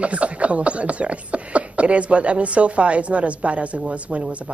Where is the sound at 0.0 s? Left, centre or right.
Right.